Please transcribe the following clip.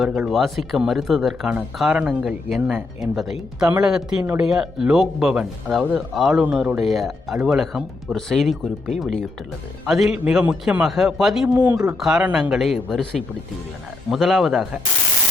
அவர்கள் வாசிக்க மறுத்ததற்கான காரணங்கள் என்ன என்பதை தமிழகத்தினுடைய லோக்பவன், அதாவது ஆளுநருடைய அலுவலகம் ஒரு செய்திக்குறிப்பை வெளியிட்டுள்ளது. அதில் மிக முக்கியமாக 13 காரணங்களை வரிசைப்படுத்தியுள்ளனர். முதலாவதாக,